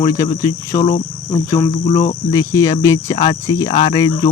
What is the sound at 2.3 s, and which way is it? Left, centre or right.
Speech, centre.